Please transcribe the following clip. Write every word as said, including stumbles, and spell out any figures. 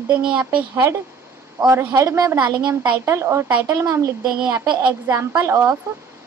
देंगे यहाँ पे हेड, और हेड में बना लेंगे हम टाइटल, और टाइटल में हम लिख देंगे यहाँ पे एग्जाम्पल ऑफ।